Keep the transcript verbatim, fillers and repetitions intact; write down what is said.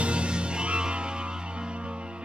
(no speech)